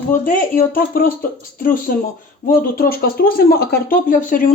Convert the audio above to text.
Води і отак просто струсимо. Воду трошки струсимо, а картопля все рівно.